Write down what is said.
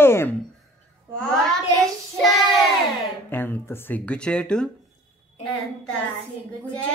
What a shame! ఎంత సిగ్గుచేటు! ఎంత సిగ్గుచేటు!